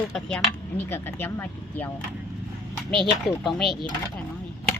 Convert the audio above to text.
กระเทียม อันนี้ก็กระเทียมมาเจียว แม่เฮ็ดสูตรของแม่เองนะจ๊ะเนาะนี่